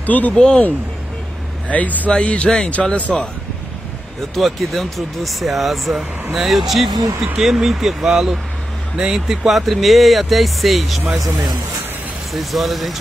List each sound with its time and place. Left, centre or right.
0.0 s speech: left
0.3 s speech: centre
1.7 s speech: left
2.0 s speech: left
4.4 s speech: centre
12.3 s speech: centre